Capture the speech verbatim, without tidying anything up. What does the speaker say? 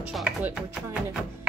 Chocolate. We're trying to